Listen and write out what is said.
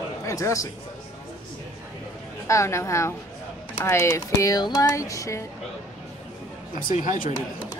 Fantastic. I don't know how. I feel like shit. I'm staying hydrated.